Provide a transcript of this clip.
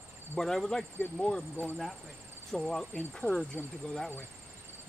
But I would like to get more of them going that way, so I'll encourage them to go that way.